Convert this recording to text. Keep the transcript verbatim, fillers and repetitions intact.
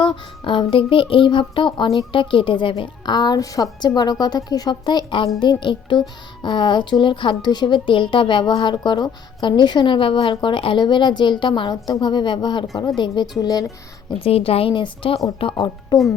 দেখবে এই ভাবটাও অনেকটা কেটে যাবে। আর সবচেয়ে বড় কথা কি, সপ্তাহে একদিন একটু চুলের খাদ্য হিসেবে তেলটা ব্যবহার করো, কন্ডিশনার ব্যবহার করো, অ্যালোভেরা জেলটা মারাত্মকভাবে ব্যবহার করো, দেখবে চুলের যে ড্রাইনেসটা ওটা অটো।